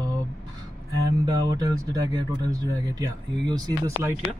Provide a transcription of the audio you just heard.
And what else did I get? What else did I get? Yeah, you see this light here?